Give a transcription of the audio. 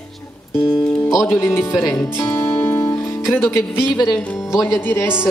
Odio gli indifferenti. Credo che vivere voglia dire essere.